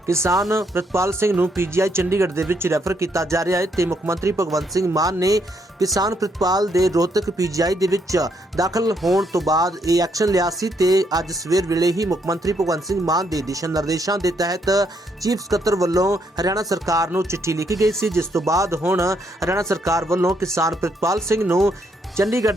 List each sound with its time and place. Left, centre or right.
0.1 s speech: right
4.4 s speech: right
9.0 s speech: centre
9.5 s speech: right
17.2 s speech: right
18.1 s speech: right
22.2 s speech: right